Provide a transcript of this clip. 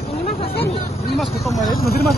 শিঙি মাছ আছে নি? শিঙি মাছ খতম হয়, নদীৰ মাছ।